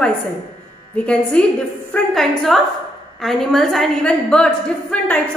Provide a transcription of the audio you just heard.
I said. We can see different kinds of animals and even birds, different types.